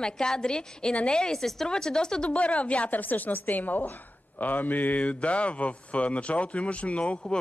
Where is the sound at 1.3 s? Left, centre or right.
Centre.